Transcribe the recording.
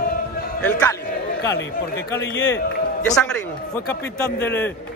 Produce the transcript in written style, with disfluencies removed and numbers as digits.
El Cali. Cali, porque Cali ye... Ye sangrín. Fue capitán del